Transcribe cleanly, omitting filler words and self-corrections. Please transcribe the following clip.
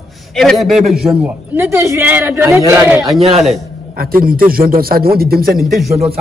E bɛ joint min wa? Ne tɛ joint yɛrɛ dɔn, ne tɛ. A ɲɛna lɛ. A tɛ nin tɛ joint dɔn sa, nin tɛ denmisɛnnin, nin tɛ joint dɔn sa.